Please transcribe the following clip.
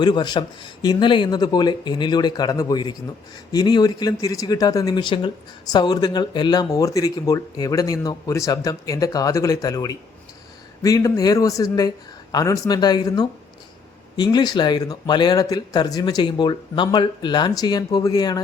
ഒരു വർഷം ഇന്നലെ എന്നതുപോലെ എന്നിലൂടെ കടന്നുപോയിരിക്കുന്നു. ഇനി ഒരിക്കലും തിരിച്ചു കിട്ടാത്ത നിമിഷങ്ങൾ, സൗഹൃദങ്ങൾ എല്ലാം ഓർത്തിരിക്കുമ്പോൾ എവിടെ നിന്നോ ഒരു ശബ്ദം എന്റെ കാതുകളെ തലോടി. വീണ്ടും എയർ ഹോസ്റ്റസിന്റെ അനൗൺസ്മെന്റായിരുന്നു. ഇംഗ്ലീഷിലായിരുന്നു. മലയാളത്തിൽ തർജ്ജിമ ചെയ്യുമ്പോൾ നമ്മൾ ലാൻഡ് ചെയ്യാൻ പോവുകയാണ്.